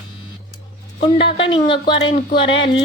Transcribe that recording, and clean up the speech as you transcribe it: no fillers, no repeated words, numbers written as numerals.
ഉണ്ടാക്കാൻ നിങ്ങൾക്കും അറിയാം, എനിക്കും അറിയാം.